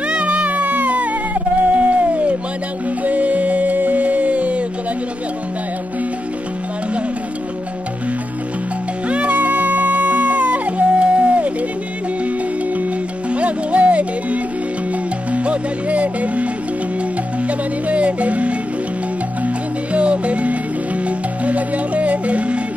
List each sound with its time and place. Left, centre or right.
0.1 s music: right
0.5 s music: right
1.7 s a sound: right
3.0 s music: right
9.1 s music: right
13.3 s music: right
17.8 s music: right